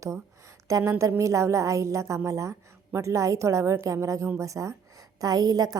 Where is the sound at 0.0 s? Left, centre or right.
Right.